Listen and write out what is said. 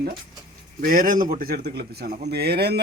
വേരെ നിന്ന് പൊട്ടിച്ചെടുത്ത് കിളിപ്പിച്ചാണ്. അപ്പം വേരെ നിന്ന്.